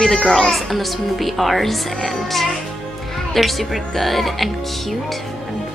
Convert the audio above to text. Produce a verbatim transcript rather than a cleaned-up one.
Be the girls and this one would be ours, and they're super good and cute. I'm